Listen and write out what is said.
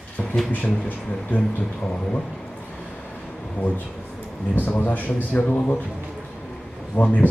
A képviselőtestület döntött arról, hogy népszavazásra viszi a dolgot. Van.